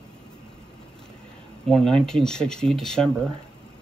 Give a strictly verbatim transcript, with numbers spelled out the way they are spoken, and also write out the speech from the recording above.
One nineteen sixty, December.